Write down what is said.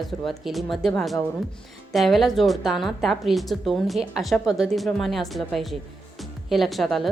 सुरुवात केली मध्यभागावरून. त्यावेळेला जोडताना त्या फ्रिलचं तोंड हे अशा पद्धतीप्रमाणे असलं पाहिजे हे लक्षात आलं.